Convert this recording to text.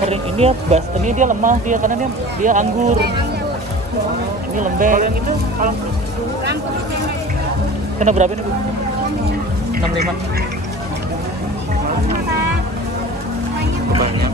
Ini dia lemah dia karena dia anggur. Ini lembek. Kalau yang itu, kalau kena berapa ini, Bu? 65. Kebanyakan.